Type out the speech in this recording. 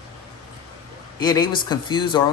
Yeah, they was confused or